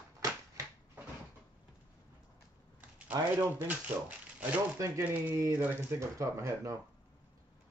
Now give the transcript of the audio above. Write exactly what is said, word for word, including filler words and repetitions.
I don't think so. I don't think any that I can think off the top of my head, no.